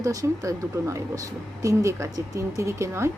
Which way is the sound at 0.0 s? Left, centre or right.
Right.